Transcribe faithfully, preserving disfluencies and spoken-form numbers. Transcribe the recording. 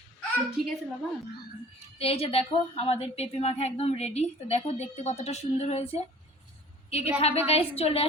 ঠিক আছে বাবা। তো এই যে দেখো, আমাদের পেঁপে মাখা একদম রেডি। তো দেখো, দেখতে কতটা সুন্দর হয়েছে। কে কে খাবে গাইস, চলে।